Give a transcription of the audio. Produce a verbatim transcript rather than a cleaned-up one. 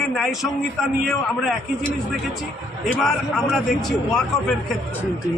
ন্যায় সংহিতা নিয়েও আমরা একই জিনিস দেখেছি। এবার আমরা দেখছি ওয়াকফের ক্ষেত্রে।